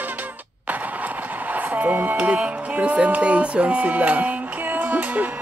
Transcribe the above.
Complete presentation sila.